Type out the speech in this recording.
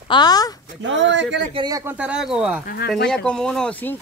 Ah. No, es que les quería contar algo, va. Tenía como unos 5